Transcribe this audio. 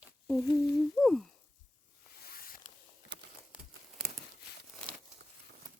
โอ้โห